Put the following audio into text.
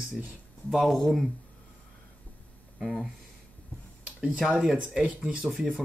Warum? Ich halte jetzt echt nicht so viel von.